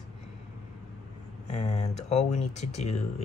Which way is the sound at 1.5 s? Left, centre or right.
Centre.